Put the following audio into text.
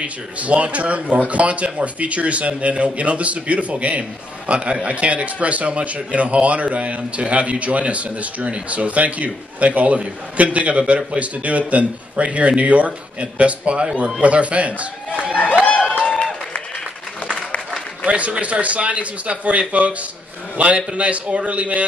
Features. Long term, more content, more features, and you know, this is a beautiful game. I can't express how much, you know, how honored I am to have you join us in this journey. So thank you. Thank all of you. Couldn't think of a better place to do it than right here in New York at Best Buy with our fans. All right, so we're going to start signing some stuff for you folks. Line up in a nice orderly manner.